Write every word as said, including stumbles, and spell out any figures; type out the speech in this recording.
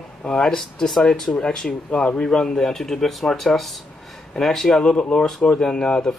Uh, I just decided to actually uh, rerun the AnTuTu Benchmark test, and I actually got a little bit lower score than uh, the